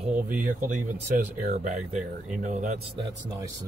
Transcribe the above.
Whole vehicle. It even says airbag there. You know, that's nice.